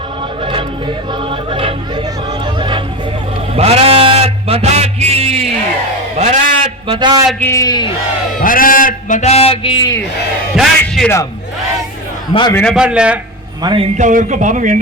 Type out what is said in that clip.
భారత్ మాతా key, Bharat మాతా key, Bharat మాతా key జై శ్రీరామ్. మా వినపడలే మనం ఇంతవరకు పాపం.